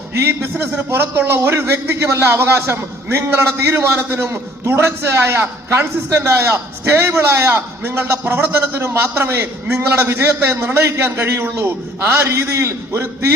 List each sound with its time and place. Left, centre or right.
0.1 s a man's voice: right